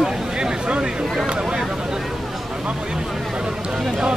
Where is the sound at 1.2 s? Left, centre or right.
Right.